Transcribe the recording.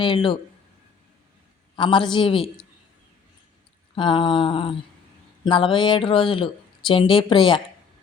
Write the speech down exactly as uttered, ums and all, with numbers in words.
నీళ్ళు, అమరజీవి, నలభై ఏడు రోజులు, చండీప్రియ.